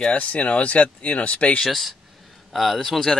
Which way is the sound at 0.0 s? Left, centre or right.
Left.